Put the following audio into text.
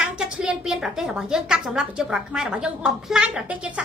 ំងចិត្តឈ្លានពានប្រទេសរបស់យើង កាប់សម្លាប់ប្រជាពលរដ្ឋខ្មែររបស់យើង បំផ្លាញប្រទេសជាតិសាស។